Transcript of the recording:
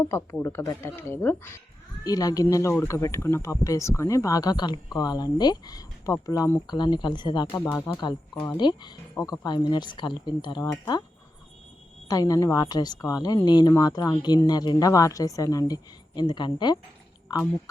పప్పు ఉడకబెట్టట్లేదు. ఇలా గిన్నెలో ఉడకబెట్టుకున్న పప్పు వేసుకొని బాగా కలుపుకోవాలండి. పప్పులో ఆ ముక్కలన్నీ కలిసేదాకా బాగా కలుపుకోవాలి. ఒక 5 మినిట్స్ కలిపిన తర్వాత తగినన్ని వాటర్ వేసుకోవాలి. నేను మాత్రం ఆ గిన్నె నిండా వాటర్ వేసానండి. ఎందుకంటే ఆ ముక్క.